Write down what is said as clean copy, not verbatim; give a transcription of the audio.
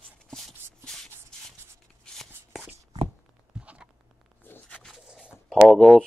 Paul